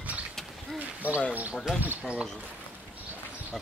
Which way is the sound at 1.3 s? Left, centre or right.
Right.